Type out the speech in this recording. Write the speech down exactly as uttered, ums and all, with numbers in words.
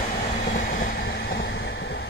(no speech)